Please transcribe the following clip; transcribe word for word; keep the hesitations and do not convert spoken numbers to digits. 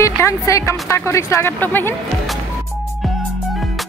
ढंग से कमता को रिक्स लागत तो महीन।